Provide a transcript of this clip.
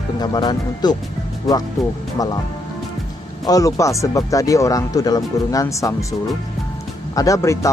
Penggambaran untuk waktu malam. Oh lupa, sebab tadi orang tu dalam kurungan Syamsul ada berita.